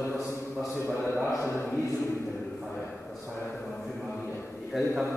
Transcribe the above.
Was wir bei der Darstellung Jesu im Tempel feiern, das feierte man für Maria. Die Eltern.